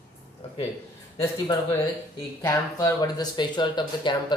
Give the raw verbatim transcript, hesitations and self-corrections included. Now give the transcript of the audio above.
Okay, next ఈ మనకు ఈ camphor, what is the speciality of the camphor?